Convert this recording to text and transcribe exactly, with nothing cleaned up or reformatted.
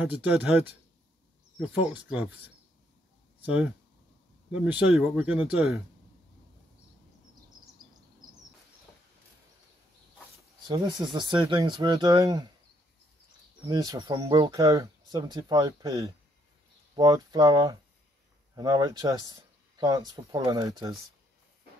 How to deadhead your foxgloves. So let me show you what we're going to do. So this is the seedlings we're doing, and these were from Wilko, seventy-five p, wildflower and R H S plants for pollinators.